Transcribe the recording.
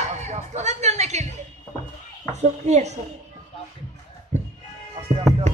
শুক্রিয়া স্যার।